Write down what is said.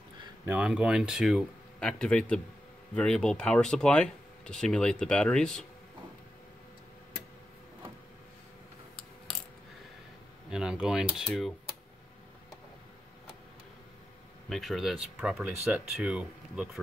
Now I'm going to activate the variable power supply to simulate the batteries. And I'm going to make sure that it's properly set to look for